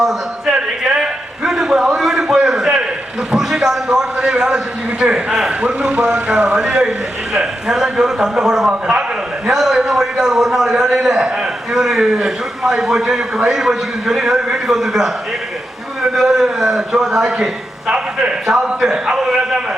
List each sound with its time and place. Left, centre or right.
0.0 s a sound: centre
2.0 s a man's voice: centre; by 6.6 s right
6.6 s a man's voice: centre
16.2 s a man's voice: centre